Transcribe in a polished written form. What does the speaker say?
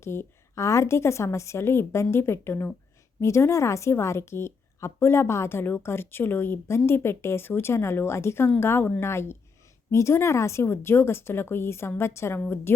ఆర్థిక సమస్యలు ఇబ్బంది పెట్టును. మిథున రాశి వారికి అప్పుల బాధలు, ఖర్చులు ఇబ్బంది పెట్టే సూచనలు అధికంగా ఉన్నాయి. మిథున రాశి ఉద్యోగస్తులకు ఈ సంవత్సరం.